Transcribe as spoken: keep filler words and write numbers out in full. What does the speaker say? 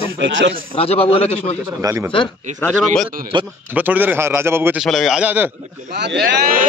राजा बाबू वाला चश्मा। गाली मत सर, राजा बाबू। बस बस बस थोड़ी देर। हाँ, राजा बाबू का चश्मा लगेगा। आजा आजा।